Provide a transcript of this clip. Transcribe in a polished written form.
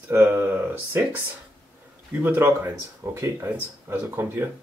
6, Übertrag 1. Okay, 1, also kommt hier.